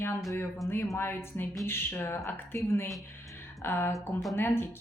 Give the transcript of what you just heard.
Трояндою, вони мають найбільш активний компонент, який